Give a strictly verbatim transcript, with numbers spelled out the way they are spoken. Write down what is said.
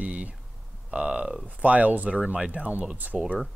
The uh, files that are in my downloads folder.